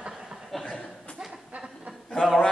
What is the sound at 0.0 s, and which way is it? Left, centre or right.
Chuckle, centre.